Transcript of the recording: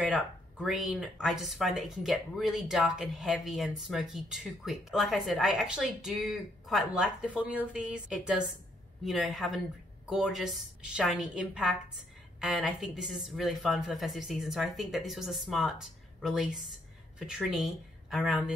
Straight up green. I just find that it can get really dark and heavy and smoky too quick. Like I said, I actually do quite like the formula of these. It does, you know, have a gorgeous shiny impact, and I think this is really fun for the festive season. So I think that this was a smart release for Trinny around